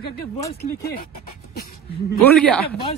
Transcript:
करके वर्स लिखे। भूल गया।